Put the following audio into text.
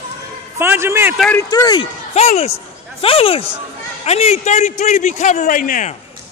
Find your man, 33. Fellas, fellas, I need 33 to be covered right now.